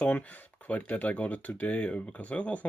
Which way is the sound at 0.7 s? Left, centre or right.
Left.